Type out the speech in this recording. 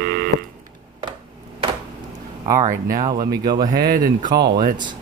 Alright, now let me go ahead and call it.